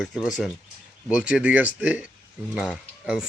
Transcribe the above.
দেখতে পাচ্ছেন, বলছি এদিকে আসতে না।